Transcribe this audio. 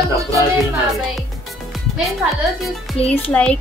మేము colours. Please like.